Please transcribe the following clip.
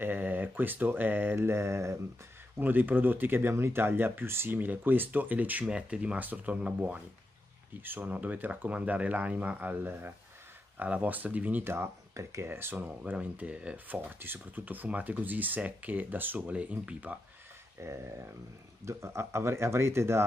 Questo è uno dei prodotti che abbiamo in Italia più simile, questo e le cimette di Mastro Tornabuoni. Dovete raccomandare l'anima alla vostra divinità, perché sono veramente forti, soprattutto fumate così secche da sole in pipa. Avrete da